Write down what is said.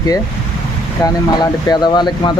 కానీ మాలాంటి పేదవాళ్ళకి మాత్రం.